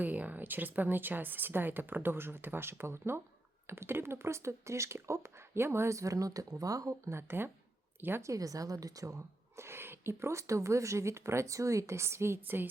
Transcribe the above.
Через певний час сідаєте продовжувати ваше полотно, потрібно просто трішки оп, я маю звернути увагу на те, як я в'язала до цього. І просто ви вже відпрацюєте свій цей.